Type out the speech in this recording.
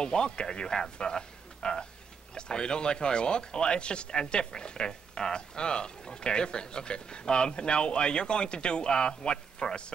Walk you have. Oh, you don't like how I walk? Well, it's just different. Oh, okay. Different, okay. Now, you're going to do what for us?